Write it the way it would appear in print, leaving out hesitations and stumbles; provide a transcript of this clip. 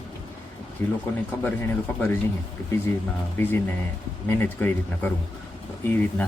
જે લોકોને ખબર છે એને તો ખબર જ છે કે પીજીમાં પીજીને મેનેજ કઈ રીતના કરવું, તો એ રીતના.